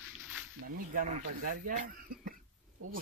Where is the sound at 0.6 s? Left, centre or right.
Right.